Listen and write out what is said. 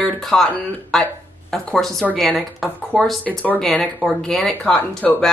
Cotton. Of course it's organic. Of course it's organic. Organic cotton tote bag.